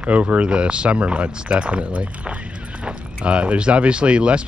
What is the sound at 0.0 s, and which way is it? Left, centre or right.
Speech, right.